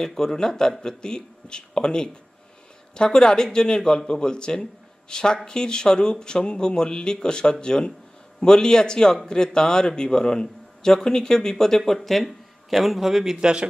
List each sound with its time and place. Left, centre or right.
0.0 s speech: centre; by 13.7 s right